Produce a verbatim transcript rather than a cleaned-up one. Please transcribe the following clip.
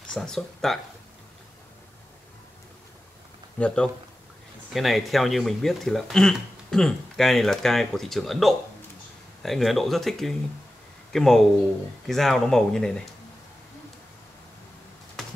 Sản xuất tại Nhật đâu. Cái này theo như mình biết thì là cai này là cai của thị trường Ấn Độ. Đấy, người Ấn Độ rất thích cái cái màu, cái dao nó màu như này này.